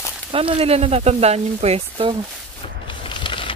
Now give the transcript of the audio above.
Paano nila natatandaan yung pwesto?